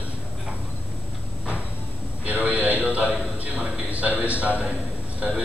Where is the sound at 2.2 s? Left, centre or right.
Right.